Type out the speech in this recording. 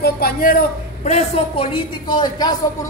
Compañeros presos políticos del caso.